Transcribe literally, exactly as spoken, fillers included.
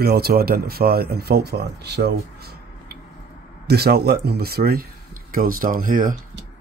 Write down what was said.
Can auto identify and fault find. So this outlet number three goes down here.